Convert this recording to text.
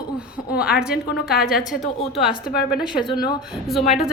ও urgent কোনো কাজ আছে, তো ও তো আসতে পারবে না, সেজন্য জোম্যাটো।